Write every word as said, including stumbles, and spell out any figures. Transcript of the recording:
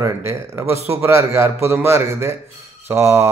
ரொம்ப சூப்பராக இருக்குது, அற்புதமாக இருக்குது. ஸோ.